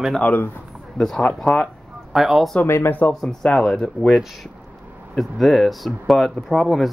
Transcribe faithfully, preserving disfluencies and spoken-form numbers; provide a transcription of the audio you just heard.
Out of this hot pot. I also made myself some salad, which is this, but the problem is